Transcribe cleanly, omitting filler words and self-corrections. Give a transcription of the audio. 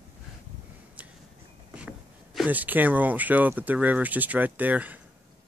This camera won't show up, but the river's just right there.